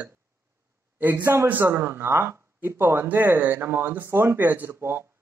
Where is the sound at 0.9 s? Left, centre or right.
Right.